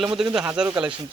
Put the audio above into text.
এর মধ্যে কিন্তু হাজারো কালেকশন।